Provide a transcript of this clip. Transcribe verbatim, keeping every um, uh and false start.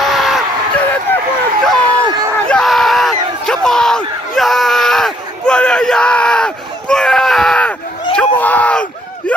Get in there, what a goal! Yeah! Come on! Yeah! Brilliant! Yeah! Brilliant! Come on!